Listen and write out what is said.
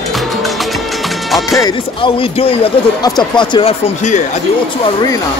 Okay, this is how we doing. We are going to the after party right from here at the O2 Arena.